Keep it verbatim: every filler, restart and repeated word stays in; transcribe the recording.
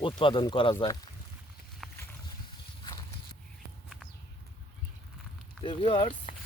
উৎপাদন করা যায়। ভিউয়ার্স।